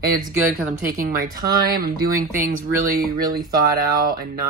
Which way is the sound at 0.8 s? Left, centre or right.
Right.